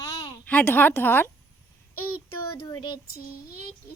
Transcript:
হ্যাঁ, ধর ধর। এই তো ধরেছি, কি।